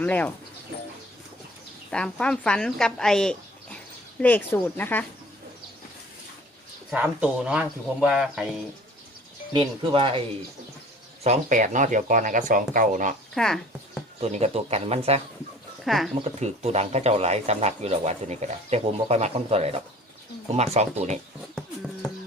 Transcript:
แล้ว ตามความฝันกับไอเลขสูตรนะคะ สามตัวเนาะที่ผมว่าให้เน้นคือว่าไอ้28เนาะเดี๋ยวก่อนนะก็29เนาะ ค่ะ ตัวนี้ก็ตัวกันมันซะ ค่ะ มันก็ถือตัวดังเขาเจ้าหลายสำนักอยู่ดอกว่าตัวนี้ก็ได้ แต่ผมบ่ค่อยมักมันตัวไหนดอกผมมักสองตัวนี้ อืม